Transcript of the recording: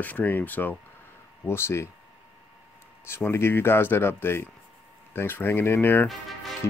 Stream, so we'll see. Just wanted to give you guys that update. Thanks for hanging in there. Keep